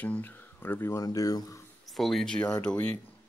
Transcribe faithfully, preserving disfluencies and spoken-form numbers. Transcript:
Whatever you want to do. Full E G R delete.